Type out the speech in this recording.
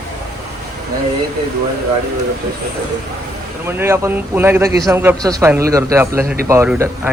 नाही, हे ते धुवायची गाडी वगैरे. तर मंडळी, आपण पुन्हा एकदा किसान क्राफ्टचाच फायनल करतोय आपल्यासाठी पॉवर विडर.